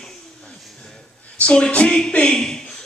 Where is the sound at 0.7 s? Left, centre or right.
Centre.